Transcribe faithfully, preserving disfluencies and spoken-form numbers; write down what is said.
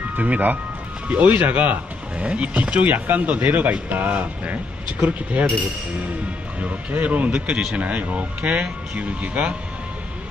됩니다. 이 의자가 네. 이 뒤쪽이 약간 더 내려가 있다. 네. 그렇게 돼야 되거든. 이렇게 여러분 느껴지시나요? 이렇게 기울기가.